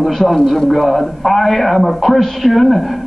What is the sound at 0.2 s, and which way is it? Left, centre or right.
Speech, centre.